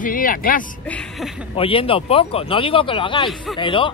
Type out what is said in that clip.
Sin ir a clase, oyendo poco. No digo que lo hagáis, pero